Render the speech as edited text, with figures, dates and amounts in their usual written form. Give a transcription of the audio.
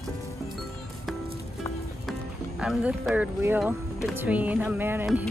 I'm the third wheel between a man and his